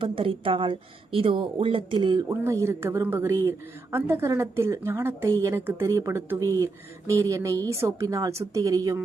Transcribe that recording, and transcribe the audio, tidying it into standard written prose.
தரித்தால், இதோ உள்ளத்தில் உண்மை இருக்க விரும்புகிறீர். அந்த கரணத்தில் ஞானத்தை எனக்கு தெரியப்படுத்துவீர். நீர் என்னை ஈசோப்பினால் சுத்திகரியும்.